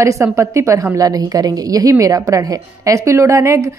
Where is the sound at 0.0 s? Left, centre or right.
Right.